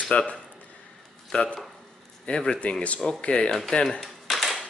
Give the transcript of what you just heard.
That everything is okay, and then.